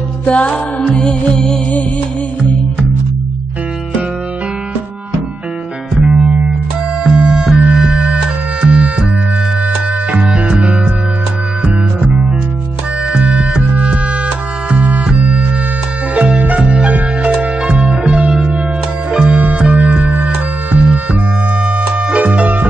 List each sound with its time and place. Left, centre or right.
0.2 s music: left
5.9 s music: right
10.2 s music: centre
16.2 s music: right